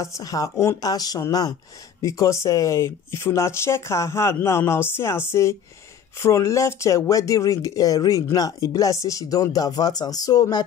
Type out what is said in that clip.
Her own action now, because if una check her hand now, now see and say from left wedding ring now, e be like say she don divert am. So my.